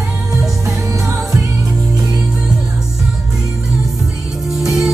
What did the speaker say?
Felhős fenn az ég, képünk lassan téveszít.